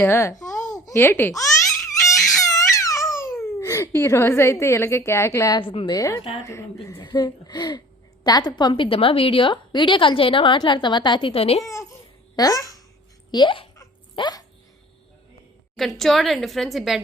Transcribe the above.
ఏంటి ఈ రోజు అయితే ఇలాగే కేకలేస్తుంది. తాతకు పంపిద్దామా video? Video call చేయనా, మాట్లాడతావా తాతయ్యతోని? ఏ? ఇక్కడ చూడండి ఫ్రెండ్స్, ఈ బెడ్.